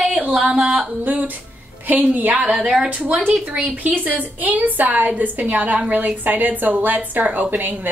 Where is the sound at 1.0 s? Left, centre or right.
Right.